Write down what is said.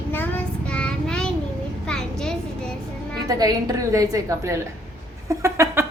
नमस्कार, my name is Pranjal Sudarshan. इथं काही इंटरव्ह्यू द्यायचा आहे का आपल्याला?